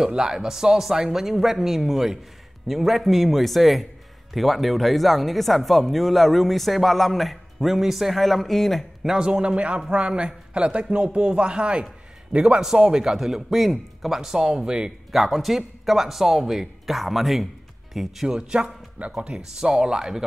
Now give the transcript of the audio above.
Trở lại và so sánh với những Redmi 10, những Redmi 10C thì các bạn đều thấy rằng những cái sản phẩm như là Realme C35 này, Realme C25i này, Narzo 50A Prime này hay là Tecno Pova 2, để các bạn so về cả thời lượng pin, các bạn so về cả con chip, các bạn so về cả màn hình thì chưa chắc đã có thể so lại với cả.